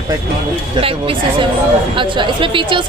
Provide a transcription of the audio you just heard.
Pack pieces है। अच्छा, इसमें फीचर्स।